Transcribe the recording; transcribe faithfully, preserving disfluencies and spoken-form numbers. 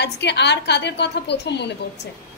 আজকে আর কাদের কথা প্রথম মনে পড়ছে?